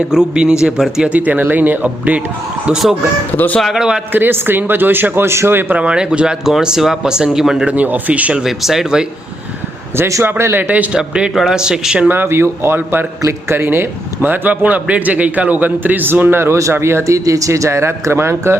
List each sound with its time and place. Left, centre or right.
0.1 s speech: centre
1.0 s a man's voice: right
3.8 s speech: centre
4.1 s speech: right
5.8 s speech: centre
7.6 s speech: right
8.4 s speech: centre
10.2 s speech: right
10.6 s a man's voice: right
10.9 s speech: centre
12.0 s a man's voice: right
16.4 s speech: right
16.7 s speech: right